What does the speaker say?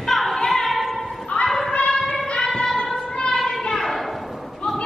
Again, I would rather him add that little stride than gallop. We'll